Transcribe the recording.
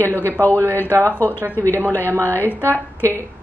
Y en lo que Pau vuelve del trabajo recibiremos la llamada esta que...